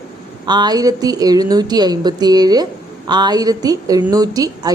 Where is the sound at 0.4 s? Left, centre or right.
Centre.